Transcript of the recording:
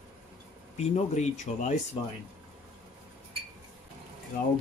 Pinot Grigio, Weißwein. Grau.